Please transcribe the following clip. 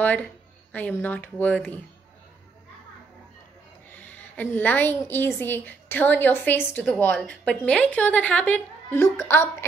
I am not worthy. And lying easy, turn your face to the wall. But may I cure that habit? Look up.